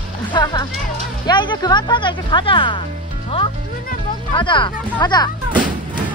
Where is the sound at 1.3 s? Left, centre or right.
Centre.